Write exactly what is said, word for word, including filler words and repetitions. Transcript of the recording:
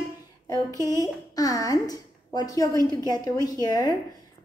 Okay, and what you're going to get over here.